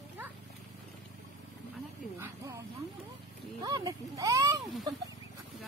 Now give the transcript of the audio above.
Mana? Oh,